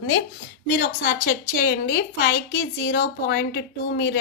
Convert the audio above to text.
మీరు ఒకసారి చెక్ చేయండి. 5కి 0.2 మీరు.